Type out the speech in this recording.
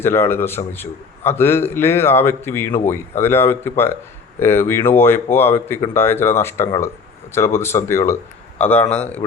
ചില ആളുകൾ ശ്രമിച്ചു. അതിൽ ആ വ്യക്തി വീണുപോയി. അതിൽ ആ വ്യക്തി വീണുപോയപ്പോൾ ആ വ്യക്തിക്കുണ്ടായ ചില നഷ്ടങ്ങൾ, ചില പ്രതിസന്ധികൾ, അതാണ്.